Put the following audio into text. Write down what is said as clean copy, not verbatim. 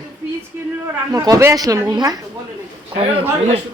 Fridge কিনলো, মা, কবে আসলাম গো মা? কবে আসলাম?